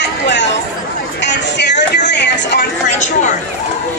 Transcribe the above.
Atwell, and Sarah Durant on French horn.